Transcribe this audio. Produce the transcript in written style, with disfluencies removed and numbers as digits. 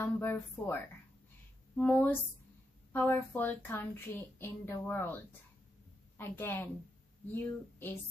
Number 4, most powerful country in the world. Again, USA.